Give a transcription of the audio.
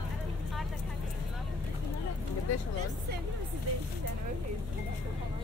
قديش هذول؟ Sevgili misin değil yani öyleyiz.